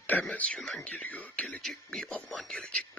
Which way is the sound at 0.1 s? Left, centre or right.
Left.